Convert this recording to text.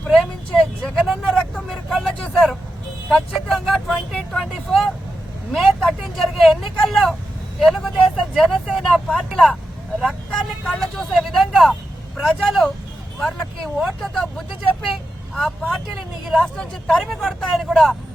ప్రేమించే జగనన్న రక్తం మీరు కళ్ళ చూశారు. ఖచ్చితంగా 2024 May 13 జరిగే ఎన్నికల్లో తెలుగుదేశం జనసేన పార్టీల రక్తాన్ని కళ్ళ చూసే విధంగా ప్రజలు వాళ్ళకి ఓట్లతో బుద్ధి చెప్పి ఆ పార్టీని ఈ రాష్ట్రం నుంచి తరిమి కొడతాయని కూడా.